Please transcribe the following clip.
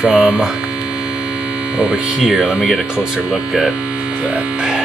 From over here, let me get a closer look at that.